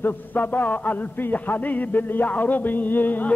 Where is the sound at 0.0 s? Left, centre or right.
Left.